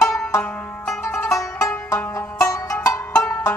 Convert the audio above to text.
(no speech)